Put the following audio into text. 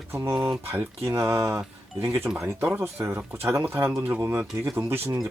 제품은 밝기나 이런 게 좀 많이 떨어졌어요. 그래갖고 자전거 타는 분들 보면 되게 눈부신.